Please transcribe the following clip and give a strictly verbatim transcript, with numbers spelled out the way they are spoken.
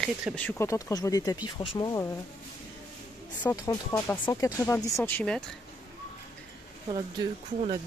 Très très, je suis contente quand je vois des tapis, franchement. Euh, cent trente-trois par cent quatre-vingt-dix centimètres. On a deux coups, on a.